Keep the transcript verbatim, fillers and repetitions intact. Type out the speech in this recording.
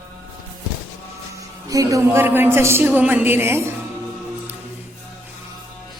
हे डोंगरगणचं शिव मंदिर आहे.